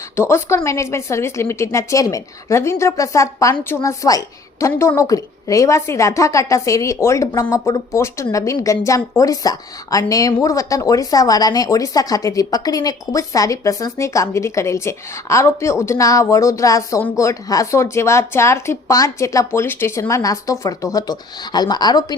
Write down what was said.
તો Oscar management service લિમિટેડના chairman Ravindra પ્રસાદ પાંચુના સ્વાઈ, ધંધો નોકરી, રહેવાસી રાધાકાટા શેરી, ઓલ્ડ બ્રહ્મપુર, પોસ્ટ નબીન, ગંજામ, ઓડિશા અને મૂળ વતન ઓડિશાવાળાને ઓડિશા ખાતેથી પકડીને ખૂબ જ સારી પ્રશંસનીય કામગીરી કરેલ છે. આરોપીઓ ઉધના, વડોદરા, સોનગઢ, હાસોટ જેવા 4થી 5 જેટલા પોલીસ સ્ટેશનમાં નાસતો ફરતો હતો. હાલમાં આરોપી.